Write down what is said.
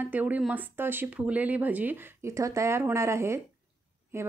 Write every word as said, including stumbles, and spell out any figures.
तेवढी मस्त अशी फुगलेली भजी इथं तयार होणार आहेत. हे.